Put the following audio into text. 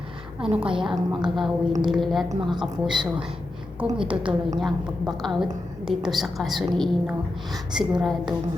Ano kaya ang mga gagawin ni Lilet, mga kapuso, kung itutuloy niya ang pag-back out dito sa kaso ni Ino? Siguradong